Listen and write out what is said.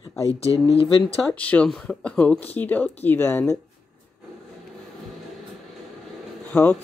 I didn't even touch him. Okie dokie then.